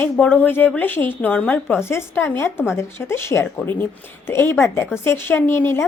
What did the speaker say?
বড় হয়ে যায় বলে সেই নর্মাল প্রসেসটা আমি আর তোমাদের সাথে শেয়ার করিনি। তো এইবার দেখো সেকশন নিয়ে নিলাম।